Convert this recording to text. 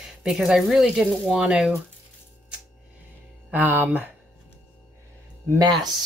Because I really didn't want to mess.